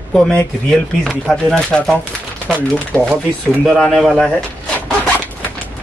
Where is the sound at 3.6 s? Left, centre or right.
Centre.